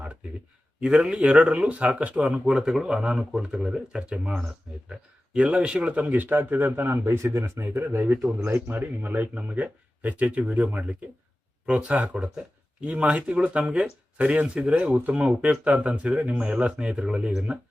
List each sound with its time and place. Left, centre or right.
0.8 s speech: centre